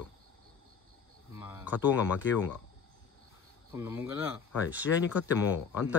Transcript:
まあ、勝とうが負けようが。そんなもんかな。はい、試合に勝っても、あんた。